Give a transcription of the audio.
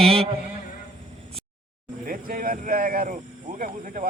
లేచేయమని గారు ఊకే కూర్చుంటే.